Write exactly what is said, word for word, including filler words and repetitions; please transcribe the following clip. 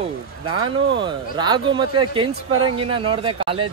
ನಾನು ರಾಘು ಮತ್ತೆ ಕೆಂಚ್ ಪರಂಗಿನ ನೋಡ್ದೆ ಕಾಲೇಜ್.